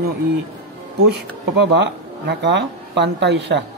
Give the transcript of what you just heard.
Nyo i-push pababa, nakapantay siya.